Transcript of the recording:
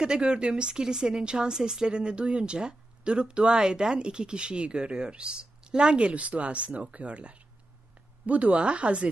Arkada gördüğümüz kilisenin çan seslerini duyunca durup dua eden iki kişiyi görüyoruz. L'Angelus duasını okuyorlar. Bu dua Hazreti.